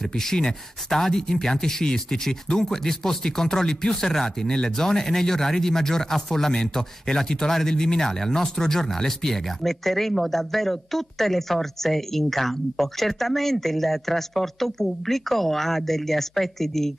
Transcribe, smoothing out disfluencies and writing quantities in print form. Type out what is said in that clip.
Piscine, stadi, impianti sciistici. Dunque disposti controlli più serrati nelle zone e negli orari di maggior affollamento. E la titolare del Viminale al nostro giornale spiega. Metteremo davvero tutte le forze in campo. Certamente il trasporto pubblico ha degli aspetti di